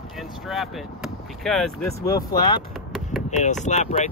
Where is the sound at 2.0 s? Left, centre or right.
Centre.